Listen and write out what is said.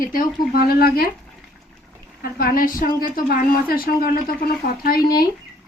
খেতেও খুব ভালো লাগে। আর বানের সঙ্গে তো, বান মাছের সঙ্গে হলে তো কোনো কথাই নেই।